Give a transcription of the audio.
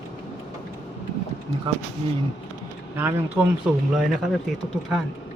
นี่ครับนี่ น้ำยังท่วมสูงเลยนะครับ FC ทุกท่าน